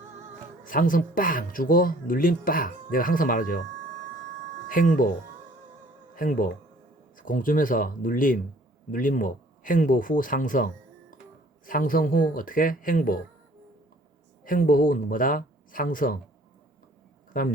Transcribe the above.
상승 빵 주고 눌림 빵. 내가 항상 말하죠. 횡보, 횡보. 공점에서 눌림, 눌림목, 횡보 후 상승, 상승 후 어떻게? 횡보, 횡보 후 뭐다? 상승. 그 다음.